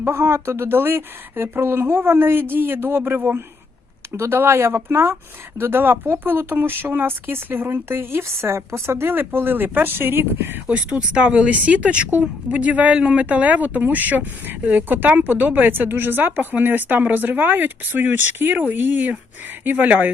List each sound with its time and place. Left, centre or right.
0.0 s speech: right
10.7 s speech: centre